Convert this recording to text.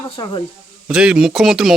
বছৰ হ'ল। বলছি, মুখ্যমন্ত্রী।